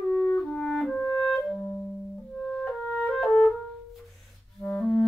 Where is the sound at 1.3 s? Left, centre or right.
Centre.